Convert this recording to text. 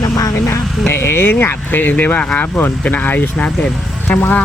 Ng makina. Eh nga, di ba, kahapon, pinaayos natin. Ang mga